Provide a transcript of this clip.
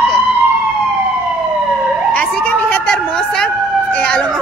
Así que, mi gente hermosa, a lo mejor.